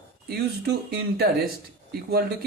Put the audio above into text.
Use to interest equal to কি?